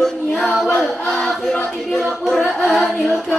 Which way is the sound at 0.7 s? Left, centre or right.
Centre.